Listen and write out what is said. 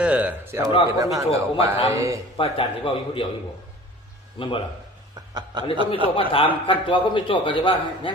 อสิเอา คันว่า เป็นแนวทาง คนมีโชค ก็เอาไป ผมมาถามพระอาจารย์ที่เว้าอยู่ผู้เดียวอยู่บ่ แม่นบ่ล่ะ อันนี้คนมีโชคมาถาม คันตัวคนมีโชคก็จะว่ายัง